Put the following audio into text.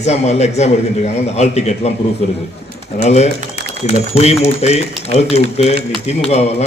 Exam ஹாலில் exam எழுதிட்டு இருக்காங்க. அந்த ஹால் டிக்கெட்லாம் ப்ரூஃப் இருக்குது. அதனால் இந்த பொய் மூட்டை அழுத்தி விட்டு நீ திமுகவெல்லாம்.